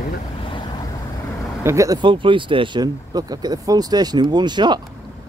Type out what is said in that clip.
I get the full police station. Look, I get the full station in one shot.